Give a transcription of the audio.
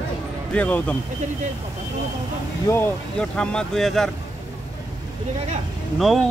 प्रिय गौतम, यो ठाउँमा 2009।